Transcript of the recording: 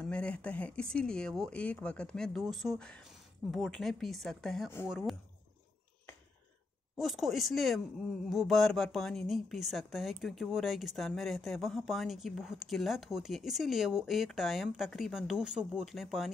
में रहता है, इसीलिए वो एक वक्त में 200 बोतलें पी सकता है और वो उसको इसलिए वो बार बार पानी नहीं पी सकता है क्योंकि वो रेगिस्तान में रहता है, वहाँ पानी की बहुत किल्लत होती है, इसीलिए वो एक टाइम तकरीबन 200 बोतलें पानी।